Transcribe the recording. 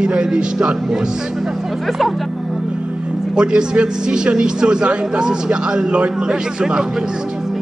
Wieder in die Stadt muss. Und es wird sicher nicht so sein, dass es hier allen Leuten recht zu machen ist.